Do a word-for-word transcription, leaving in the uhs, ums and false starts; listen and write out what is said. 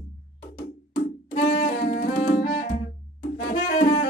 (no speech)